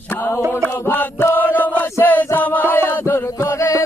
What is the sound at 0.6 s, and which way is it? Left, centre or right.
Chant, left.